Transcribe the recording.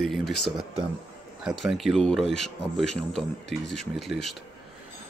Végén visszavettem 70 kilóra, és abba is nyomtam 10 ismétlést.